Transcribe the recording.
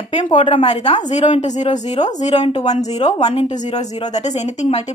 எப்பயும் போடுற மாதிரி தான் 0 into 0 0, 0 into 1 0, 1 into 0 0, that is anything multi.